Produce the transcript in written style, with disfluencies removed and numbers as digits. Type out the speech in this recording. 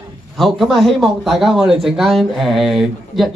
好，咁啊，希望大家我哋陣間一。